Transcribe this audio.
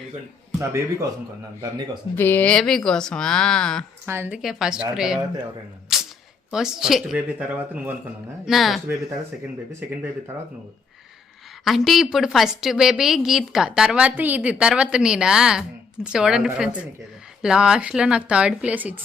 నా బేబీ కోసం కొన్నాను, ధరణి కోసం. బేబీ కోసమా? అందుకే ఫస్ట్ దాని తర్వాత ఎవరైనా. ఫస్ట్ బేబీ తర్వాత నువ్వు అనుకున్నానా? ఫస్ట్ బేబీ తర్వాత second baby, second baby తర్వాత నువ్వు. అంటే ఇప్పుడు ఫస్ట్ బేబీ గీత్కా, తర్వాత ఇది, తర్వాత నేనా? చూడండి ఫ్రెండ్స్, లాస్ట్లో నాకు థర్డ్ ప్లేస్.